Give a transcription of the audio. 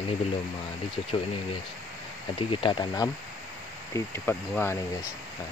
Ini belum, dicucuk ini guys. Nanti kita tanam, nanti cepat bunga nih guys. Nah,